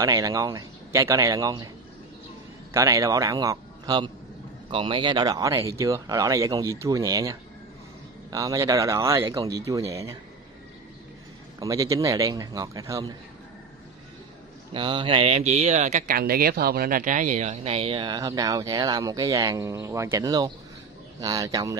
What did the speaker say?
Này là ngon nè, trái cỡ này là ngon nè, cỡ này là bảo đảm ngọt thơm. Còn mấy cái đỏ đỏ này thì chưa, đỏ đỏ này vẫn còn vị chua nhẹ nha. Đó, mấy cái đỏ đỏ đỏ vẫn còn vị chua nhẹ nha. Còn mấy trái chín này là đen nè, ngọt nè, thơm nè. Đó, cái này em chỉ cắt cành để ghép thơm nó ra trái gì rồi. Cái này hôm nào sẽ làm một cái dàn hoàn chỉnh luôn, là trồng.